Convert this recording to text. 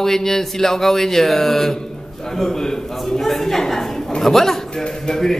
Kahwinnya, silat orang kahwin je. Ha, buatlah. Silat piring.